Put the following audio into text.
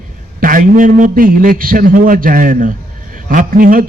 টাইমের মধ্যে ইলেকশন হওয়া যায় না। আপনি হয়তো।